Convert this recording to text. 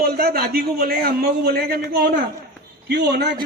बोलता, दादी को बोलेंगे, अम्मा को बोलेंगे, मेरे को होना क्यों होना?